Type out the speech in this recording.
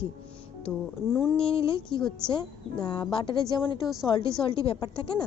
তো নুন নিয়ে নিলে কী হচ্ছে, বাটারে যেমন একটু সল্টি সল্টি ব্যাপার থাকে না।